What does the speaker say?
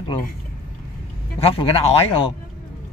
Luôn. Khóc rồi cái nó ói luôn.